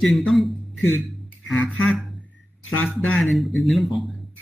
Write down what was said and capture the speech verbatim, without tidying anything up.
จึงต้องคือหาค่า trust ได้ในเรื่องของ